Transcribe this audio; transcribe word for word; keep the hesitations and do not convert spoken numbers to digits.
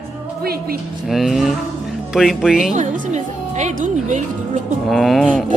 뿌이 뿌이. 음, 뿌잉 뿌잉. 웃으면서. 에이, 눈 왜 이렇게 눌러? 어.